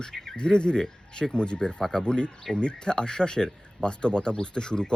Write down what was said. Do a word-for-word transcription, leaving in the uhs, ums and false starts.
ধীরে ধীরে শেখ মুজিবের ফাঁকা বুলি ও মিথ্যা আশ্বাসের বাস্তবতা বুঝতে শুরু।